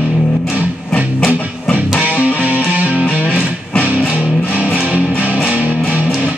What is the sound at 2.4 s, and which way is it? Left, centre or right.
Music, right.